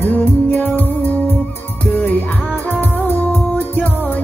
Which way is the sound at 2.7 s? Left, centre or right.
Left.